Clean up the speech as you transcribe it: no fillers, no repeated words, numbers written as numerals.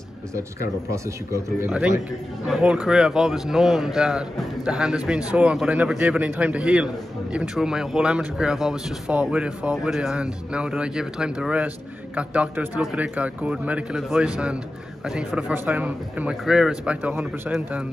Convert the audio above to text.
Is that just kind of a process you go through in the I think fight? My whole career I've always known that the hand has been sore, but I never gave it any time to heal. Even through my whole amateur career, I've always just fought with it, fought with it, and now that I gave it time to rest, got doctors to look at it, got good medical advice, and I think for the first time in my career it's back to 100%, and.